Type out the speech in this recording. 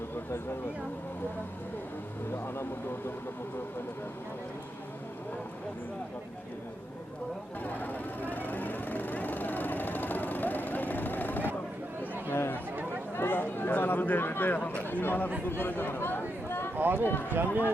Röportajlar var. Böyle anam burada orada burada fotoğraf paylaşıyor. He. Yani bu devirde yapamaz. Abi canlı.